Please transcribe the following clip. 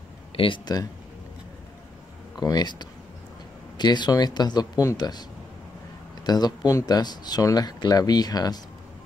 Esta con esto. ¿Qué son estas dos puntas? Estas dos puntas son las clavijas.